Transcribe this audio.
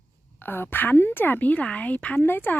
พันธุ์จ้ะ มีหลายพันธุ์เลยจ้ะ